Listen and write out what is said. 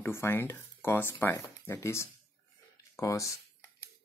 To find cos pi, that is cos.